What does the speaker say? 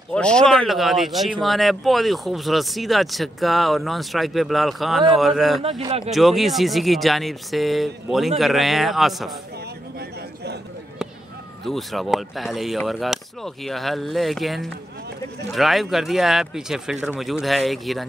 और शॉट लगा दी चीमा ने, बहुत ही खूबसूरत सीधा छक्का। और नॉन स्ट्राइक पे बिलाल खान और जोगी सीसी की जानिब से बॉलिंग कर रहे हैं आसफ। दूसरा बॉल पहले ही ओवर का स्लो किया है लेकिन ड्राइव कर दिया है, पीछे फील्डर मौजूद है, एक ही रन।